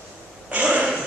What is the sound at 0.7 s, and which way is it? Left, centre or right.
Dog, centre.